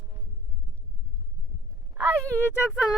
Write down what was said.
Ay çok.